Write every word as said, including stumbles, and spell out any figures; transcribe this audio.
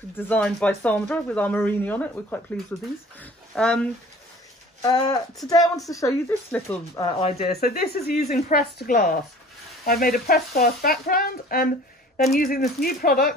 Designed by Sandra with Armorini on it. We're quite pleased with these. Um, uh, today I wanted to show you this little uh, idea. So this is using pressed glass. I've made a pressed glass background and then using this new product.